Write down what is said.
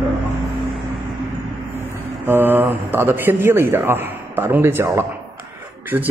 打的偏低了一点啊，打中这角了，直接。